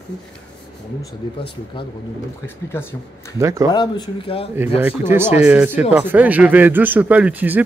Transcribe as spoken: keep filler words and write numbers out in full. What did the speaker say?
Pour nous, ça dépasse le cadre de notre explication. D'accord. Voilà, monsieur Lucas. Eh bien, écoutez, c'est parfait. Je vais de ce pas l'utiliser.